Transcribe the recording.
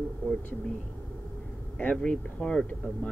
or to me. Every part of my